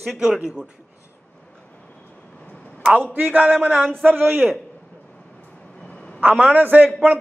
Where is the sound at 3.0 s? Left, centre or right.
Right.